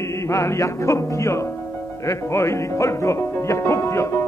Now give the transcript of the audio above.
Prima li accoppio e poi li colgo, li accoppio.